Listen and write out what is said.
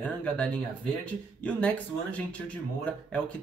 Da linha verde, e o Next One Gentil de Moura é o que